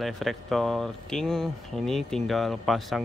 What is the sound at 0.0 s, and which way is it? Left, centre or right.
Speech, centre.